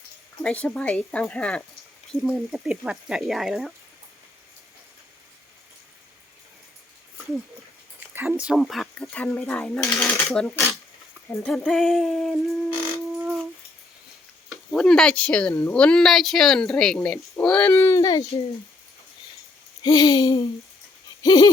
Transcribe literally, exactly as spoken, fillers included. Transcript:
ไม่สบายอีกต่างหาก พี่เมินก็ติดหวัดจากยายแล้ว คั้นส้มผักก็คั้นไม่ได้นั่งมองสวนกันแทนแทนแทน Wunderschön, wunderschön regnet, wunderschön.